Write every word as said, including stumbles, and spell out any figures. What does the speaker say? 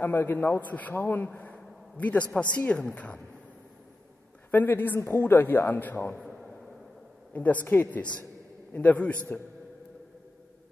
Einmal genau zu schauen, wie das passieren kann. Wenn wir diesen Bruder hier anschauen, in der Sketis, in der Wüste.